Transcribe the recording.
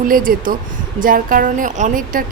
যেত, যার কারণে অনেকটা।